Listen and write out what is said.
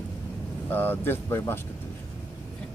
Death by musketry.